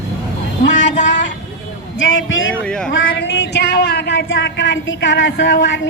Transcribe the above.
माझा जय भीम. वारणीच्या वाघाच्या क्रांतिकारासह वारणी.